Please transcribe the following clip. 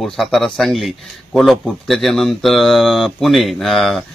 सातारा, सांगली, कोल्हापूर, त्याच्यानंतर पुणे.